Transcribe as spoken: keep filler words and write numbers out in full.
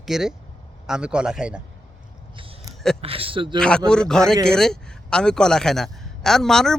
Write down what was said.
কেড়ে আমি কলা খাই না। আশ্চর্য। ঠাকুর ঘরে কেড়ে আমি কলা খাই না। এখন মানুষ।